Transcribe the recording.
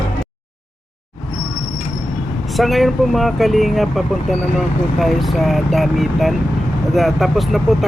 Sa ngayon po mga kalinga, papunta na naman po tayo sa Damitan. Tapos na po tayo.